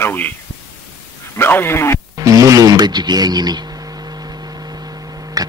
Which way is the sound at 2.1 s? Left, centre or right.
Right.